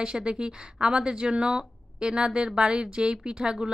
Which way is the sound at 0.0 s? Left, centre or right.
Right.